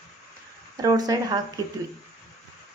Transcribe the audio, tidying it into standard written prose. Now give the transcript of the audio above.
Road side ಹಾಕಿದ್ವಿ.